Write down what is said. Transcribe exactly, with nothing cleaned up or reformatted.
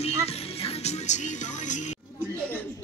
ଲାଗୁଛି ବଢ଼ି।